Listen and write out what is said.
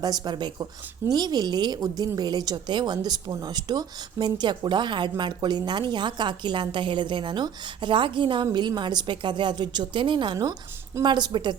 ಬರಬೇಕು. ನೀವಿಲ್ಲಿ ಉದ್ದಿನಬೇಳೆ ಜೊತೆ ಒಂದು ಸ್ಪೂನಷ್ಟು ಮೆಂತ್ಯ ಕೂಡ ಆ್ಯಡ್ ಮಾಡ್ಕೊಳ್ಳಿ. ನಾನು ಯಾಕೆ ಹಾಕಿಲ್ಲ ಅಂತ ಹೇಳಿದ್ರೆ, ನಾನು ರಾಗಿನ ಮಿಲ್ ಮಾಡಿಸ್ಬೇಕಾದ್ರೆ ಅದ್ರ ಜೊತೆನೇ ನಾನು ಮಾಡಿಸ್ಬಿಟ್ಟಿರ್ತೀನಿ.